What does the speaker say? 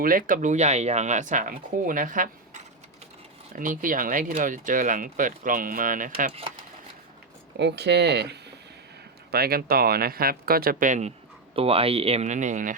รูเล็กกับรูใหญ่อย่างละ 3 คู่นะครับ อันนี้คืออย่างแรกที่เราจะเจอหลังเปิดกล่องมานะครับ โอเค ไปกันต่อนะครับ ก็จะเป็นตัว IEM นั่นเองนะ